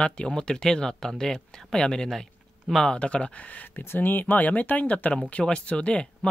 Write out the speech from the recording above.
って思ってる程度だったんで、まあやめれない。まあだから別に、まあやめたいんだったら目標が必要で、ま